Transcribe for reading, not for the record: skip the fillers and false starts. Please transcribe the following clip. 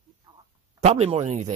Probably more than anything.